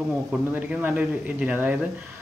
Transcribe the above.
കൊണ്ടുവന്നിരിക്കുന്ന നല്ലൊരു എഞ്ചിൻ. അതായത്